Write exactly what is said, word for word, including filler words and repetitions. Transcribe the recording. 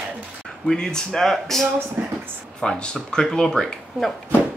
We need snacks. No snacks. Fine, just a quick little break. No.